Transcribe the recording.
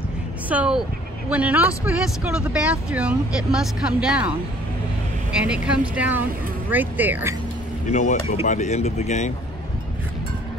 So when an osprey has to go to the bathroom, it must come down. And it comes down right there. You know what? But by the end of the game,